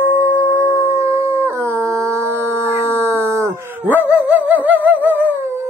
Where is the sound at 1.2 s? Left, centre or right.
Right.